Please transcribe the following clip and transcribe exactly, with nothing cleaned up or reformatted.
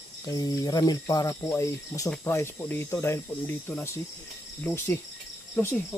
Kay Ramil para po ay masurprise po dito dahil po dito na si Lucy. Lucy,